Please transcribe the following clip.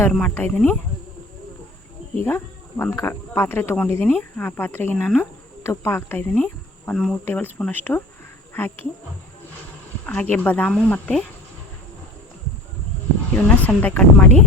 Serve ಮಾಡ್ತಾಯಿದ್ದೀನಿ. ಈಗ ಒಂದು ಪಾತ್ರೆ ತೊಗೊಂಡಿದ್ದೀನಿ. ಆ ಪಾತ್ರೆಗೆ ನಾನು ತುಪ್ಪ ಹಾಕ್ತಾಯಿದ್ದೀನಿ. ಒಂದು 3 ಟೇಬಲ್ ಸ್ಪೂನಷ್ಟು ಹಾಕಿ, ಹಾಗೆ ಬಾದಾಮು ಮತ್ತು ಇವನ್ನ ಸಣ್ಣದಾಗಿ ಕಟ್ ಮಾಡಿ.